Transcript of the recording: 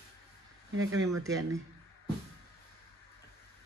Mira qué mimo tiene.